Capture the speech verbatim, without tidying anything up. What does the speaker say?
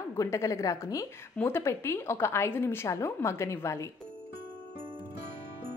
గుంటగలగరాకుని మూత పెట్టి ఒక ఐదు నిమిషాలు మగ్గనివ్వాలి.